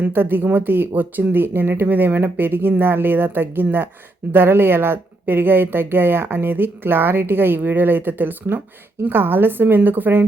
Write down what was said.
ఎంత దిగుమతి వచ్చింది, నిన్నటి మీద ఏమైనా పెరిగిందా లేదా తగ్గిందా, ధరలు ఎలా పెరిగాయి తగ్గాయా అనేది క్లారిటీగా ఈ వీడియోలో అయితే తెలుసుకున్నాం. ఇంకా ఆలస్యం ఎందుకు ఫ్రెండ్స్?